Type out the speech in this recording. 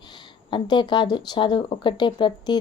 అంతేకాదు, చదువు ఒకటే ప్రతి.